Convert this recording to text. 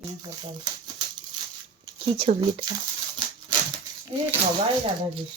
কি ছবি এটা? সবাই রাধা কৃষ্ণ।